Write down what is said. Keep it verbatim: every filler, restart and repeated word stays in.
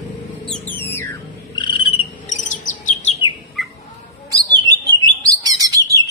(no speech)